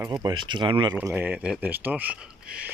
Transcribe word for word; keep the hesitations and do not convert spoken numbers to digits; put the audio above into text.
Algo, pues chugan un árbol de, de, de estos.